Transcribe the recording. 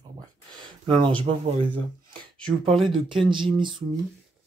Enfin, bref. Non, non, je vais pas vous parler de ça. Je vais vous parler de Kenji Misumi.